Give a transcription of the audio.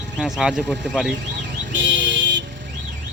হ্যাঁ, সাহায্য করতে পারি।